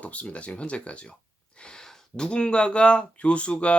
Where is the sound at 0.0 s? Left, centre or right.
Left.